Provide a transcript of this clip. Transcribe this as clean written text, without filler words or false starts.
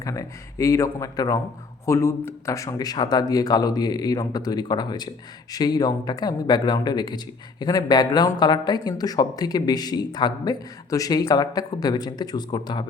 এখানে এই রকম একটা রং, হলুদ তার সঙ্গে সাদা দিয়ে কালো দিয়ে এই রঙটা তৈরি করা হয়েছে, সেই রঙটাকে আমি ব্যাকগ্রাউন্ডে রেখেছি। এখানে ব্যাকগ্রাউন্ড কালারটাই কিন্তু সবথেকে বেশি থাকবে, তো সেই কালারটা খুব ভেবেচিন্তে চুজ করতে হবে।